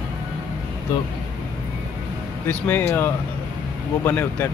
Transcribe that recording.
तो इसमें वो बने होते हैं।